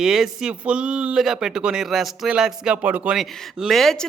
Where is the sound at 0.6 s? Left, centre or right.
Right.